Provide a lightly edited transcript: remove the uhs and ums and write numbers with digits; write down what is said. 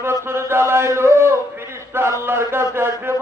বছর জ্বালাইলো। ফেরেশতা আল্লাহর কাছে এসে।